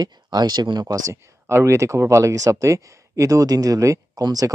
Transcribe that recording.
Ahise koina koa ase. Aru yate khobor pa laga hisab te etu din te hoile kom se kom.